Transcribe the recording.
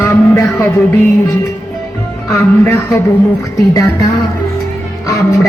আমরা হব বীর, আমরা হব মুক্তিদাতা, আমরা।